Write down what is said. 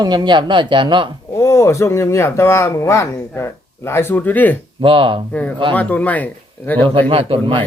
เงียบๆเนาะอาจารย์เนาะ โอ้ช่วงเงียบๆแต่ว่ามื้อวานนี่ก็หลายสูตรอยู่ดิ บ่ เออเขามาต้นไม้ โอ้ คนมาต้นไม้